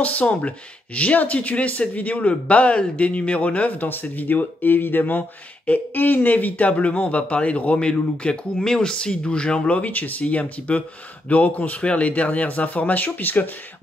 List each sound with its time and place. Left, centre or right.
0.0 s speech: left
8.5 s speech: centre; by 13.5 s left